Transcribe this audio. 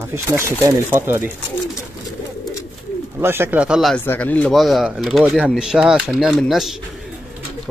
مفيش نش تاني الفترة دي. والله شكلي هطلع الزغاليل اللي بره اللي جوه دي هنشها عشان نعمل نش.